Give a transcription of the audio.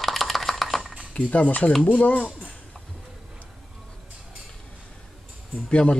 Quitamos el embudo, limpiamos